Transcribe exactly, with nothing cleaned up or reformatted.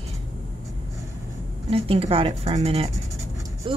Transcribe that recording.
I'm gonna think about it for a minute.